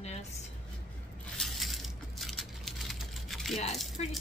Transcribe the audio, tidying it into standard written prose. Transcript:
Yeah, it's pretty.